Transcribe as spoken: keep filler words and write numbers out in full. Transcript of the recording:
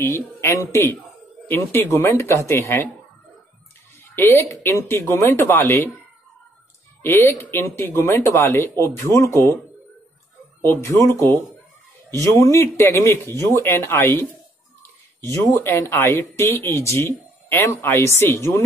N T integument कहते हैं। एक इंटीगुमेंट वाले एक इंटीगुमेंट वाले ओव्यूल को ओव्यूल को unitegmic U N I U N I T E G M I C.